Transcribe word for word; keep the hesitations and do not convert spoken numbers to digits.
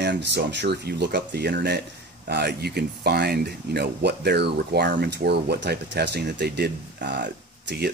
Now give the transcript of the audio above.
So I'm sure if you look up the internet, uh, you can find, you know, what their requirements were, what type of testing that they did uh, to get.